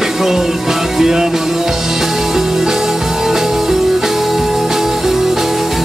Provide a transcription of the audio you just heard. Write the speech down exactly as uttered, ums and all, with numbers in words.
Che colpa abbiamo noi?